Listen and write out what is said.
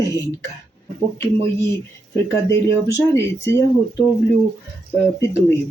Легенька. Поки мої фрикаделі обжарюються, я готовлю підливу.